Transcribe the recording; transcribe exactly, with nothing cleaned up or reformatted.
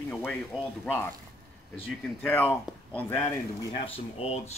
Away old rock. As you can tell, on that end we have some old